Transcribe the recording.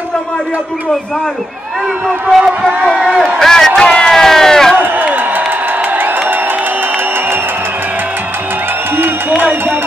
Santa Maria do Rosário. Ele botou ela pra correr. Que coisa.